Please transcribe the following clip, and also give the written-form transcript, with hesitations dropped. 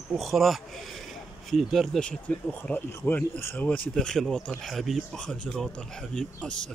أخرى، في دردشة أخرى. إخواني أخواتي داخل الوطن الحبيب وخارج الوطن الحبيب، السلام.